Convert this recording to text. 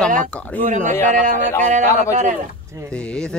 Macarela. Macarela, Macarela, Macarela. Sí.